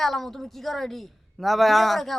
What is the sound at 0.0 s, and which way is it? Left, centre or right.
A man's voice, centre.